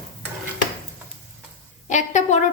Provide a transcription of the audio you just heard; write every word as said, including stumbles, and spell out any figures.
একটা পরোটা।